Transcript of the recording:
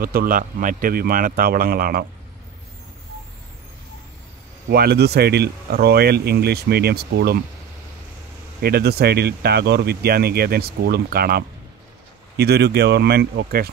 ത്തുള്ള മറ്റ് വിമാനത്താവളങ്ങളാണ്. വലതു സൈഡിൽ royal English medium സ്കൂളും ഇടതു സൈഡിൽ ടാഗോർ വിദ്യാനികേതൻ സ്കൂളും കാണാം. ഇതൊരു ഗവൺമെൻറ് വൊക്കേഷണൽ.